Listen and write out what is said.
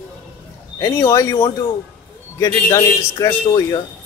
Any oil you want to get it done, it is crushed over here.